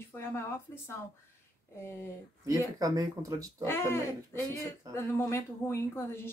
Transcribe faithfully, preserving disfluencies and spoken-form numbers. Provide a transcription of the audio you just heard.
Foi a maior aflição. É, ia ficar meio contraditório é, também, né? Tipo assim, tá... No momento ruim, quando a gente